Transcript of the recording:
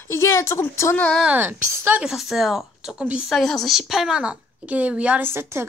이게 조금 저는 비싸게 샀어요. 조금 비싸게 사서 18만원. 이게 위아래 세트가.